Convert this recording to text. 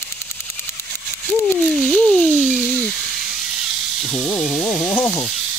โอ้โห โอ้โห โอ้โห